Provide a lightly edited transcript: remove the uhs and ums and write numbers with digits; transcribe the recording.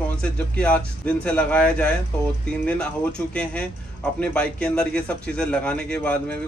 से, जबकि आज दिन से लगाया जाए तो 3 दिन हो चुके हैं अपने बाइक के अंदर ये सब चीज़ें लगाने के बाद में भी।